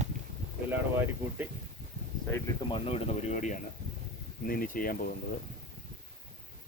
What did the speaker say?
ഇതെല്ലാം കൂടെ വാരിക്കൂട്ടി സൈഡിലിട്ട് മണ്ണ് വിടുന്ന പരിപാടിയാണ് ഇന്നിനി ചെയ്യാൻ പോകുന്നത്.